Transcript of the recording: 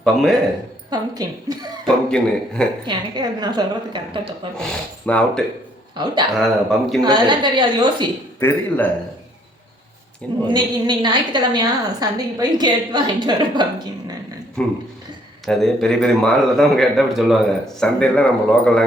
பம்மு. Pumpkin. பம்கின்னு. எனக்கே அது நான் சொல்றது கரெக்டாக தப்பா தெரியும். நான் அவுட்டு. அவுட்டா? ஆ, பம்கின். அதெல்லாம் தெரியாது, யோசி. தெரியல. என்ன? இன்னைக்கு ஞாயிற்றுக்கிழமையா, சந்தைக்கு போய் கேட்டு வாங்கிட்டு வர பம்கின். அது பெரிய பெரிய மாலில் தான் கேட்டால் அப்படி சொல்லுவாங்க. சந்தையில் நம்ம லோக்கல்.